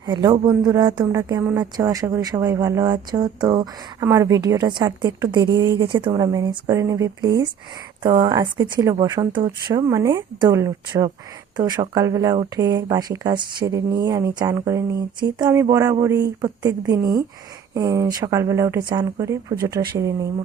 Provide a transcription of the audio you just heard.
Hello বন্ধুরা, তোমরা কেমন আছো? আশা করি সবাই ভালো আছো। তো আমার ভিডিওটা ছাড়তে একটু দেরি হয়ে গেছে, তোমরা ম্যানেজ করে নেবে প্লিজ। তো আজকে ছিল বসন্ত উৎসব, মানে দোল উৎসব। তো সকালবেলা উঠে বাসি কাজ সেরে নিয়ে আমি চান করে নিয়েছি। তো আমি বরাবরই প্রত্যেক দিনই সকালবেলা উঠে চান করে পুজোটা সেরে নিই।